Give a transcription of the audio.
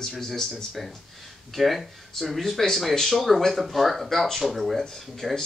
Resistance band. Okay, so we just basically a shoulder width apart, about shoulder width. Okay,